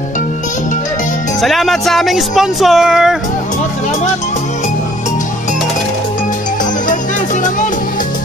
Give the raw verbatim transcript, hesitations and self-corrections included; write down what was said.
Salamat sa aming sponsor. Salamat, salamat. Happy birthday, si Ramon.